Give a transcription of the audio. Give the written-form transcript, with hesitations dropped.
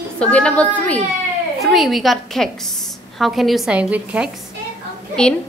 So with number 3. 3, we got cakes. How can you say with cakes? In?